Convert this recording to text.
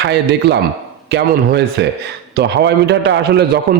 খাইয়ে দেখলাম কেমন হয়েছে। তো হাওয়াই মিঠাটা আসলে যখন